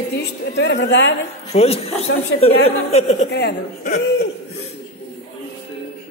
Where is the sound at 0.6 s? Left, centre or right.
Left.